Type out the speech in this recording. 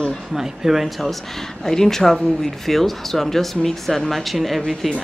My parents' house. I didn't travel with veils, so I'm just mixing and matching everything.